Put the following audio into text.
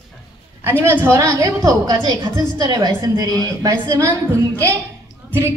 아니면 저랑 1부터 5까지 같은 숫자를 말씀한 분께 드릴게요.